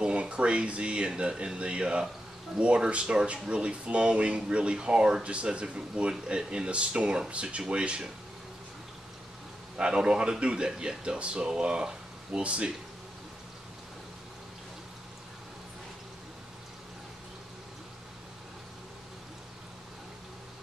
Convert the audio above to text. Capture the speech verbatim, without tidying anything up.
Going crazy, and the and the uh, water starts really flowing really hard, just as if it would in a storm situation. I don't know how to do that yet though, so uh, we'll see.